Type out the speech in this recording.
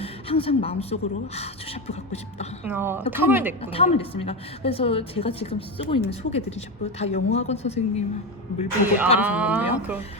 항상 마음속으로 아, 저 샤프 갖고 싶다. 탐을 냈군요. 탐을 냈습니다. 그래서 제가 지금 쓰고 있는 소개드린 샤프 다 영어학원 선생님을 보고 따라 산 건데요.